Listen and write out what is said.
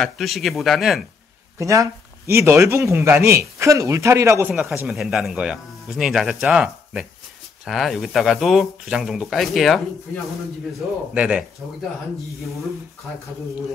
놔두시기보다는 그냥 이 넓은 공간이 큰 울타리라고 생각하시면 된다는 거예요. 무슨 얘기인지 아셨죠? 네. 자, 여기다가도 두 장 정도 깔게요. 분양하는 집에서 네네. 저기다 한 2개월을 가져오고.